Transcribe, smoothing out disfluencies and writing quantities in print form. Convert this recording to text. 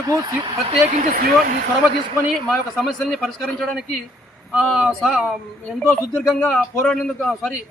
ప్రత్యేకించి ఈ చొరవ తీసుకొని మా యొక్క సమస్యల్ని పరిష్కరించడానికి ఎంతో సుదీర్ఘంగా పోరాడినందుకు, సారీ.